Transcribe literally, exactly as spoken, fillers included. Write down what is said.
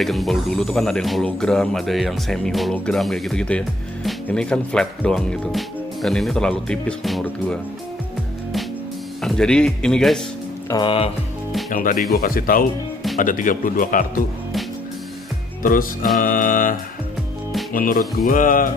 Dragon Ball dulu tuh kan ada yang hologram, ada yang semi hologram kayak gitu-gitu ya. Ini kan flat doang gitu. Dan ini terlalu tipis menurut gua. Jadi ini guys, uh, yang tadi gua kasih tahu ada tiga puluh dua kartu. Terus uh, menurut gua.